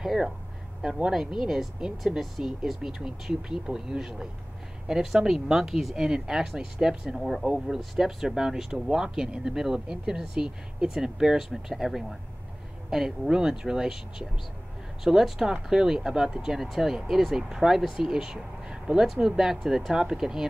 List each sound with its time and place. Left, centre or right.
0.0 s speech: centre
0.8 s speech: centre
2.1 s speech: centre
7.2 s speech: centre
16.5 s speech: centre